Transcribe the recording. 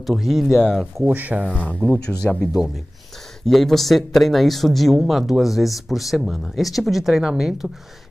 Panturrilha, coxa, glúteos e abdômen. E aí você treina isso de 1 a 2 vezes por semana. Esse tipo de treinamento,